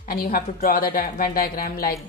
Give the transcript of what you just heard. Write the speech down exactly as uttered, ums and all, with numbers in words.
And you have to draw the di- Venn diagram like